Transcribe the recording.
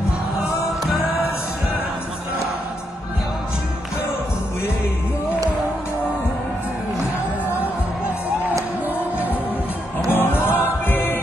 Oh, my shining star, don't you go away. I wanna be.